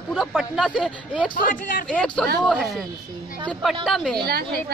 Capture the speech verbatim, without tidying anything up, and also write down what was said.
पूरा पटना से एक सौ एक सौ दो है सिर्फ पटना में।